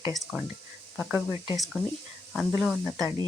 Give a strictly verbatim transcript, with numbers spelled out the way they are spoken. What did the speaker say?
పెట్టేసుకోండి. పక్కకు పెట్టేసుకుని అందులో ఉన్న తడి.